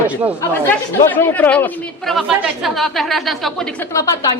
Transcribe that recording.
А вы знаете, что каждый гражданин имеет право подать согласно Гражданского кодекса клопотання?